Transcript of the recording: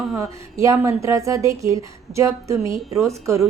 या मंत्राचा देखील जप तुम्ही रोज करू.